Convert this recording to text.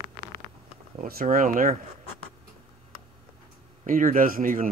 What's around there? Meter doesn't even